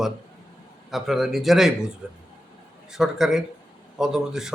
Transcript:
আপনারা নিজেরাই বুঝবেন। সরকারের অন্তর্বর্তী।